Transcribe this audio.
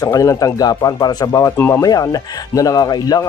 Ang kanilang tanggapan para sa bawat mamamayan na nangangailangan.